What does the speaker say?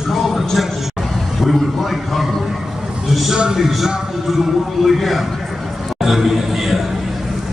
Call attention. We would like Hungary to set an example to the world again. Törvények.